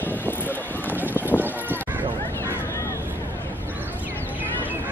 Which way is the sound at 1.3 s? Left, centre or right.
Left.